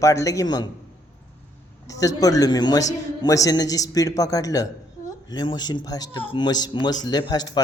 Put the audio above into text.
पाडलं की मग तिथंच पडलो मी. मशीनची स्पीड पकडलं, लय मशीन फास्ट, लय फास्ट.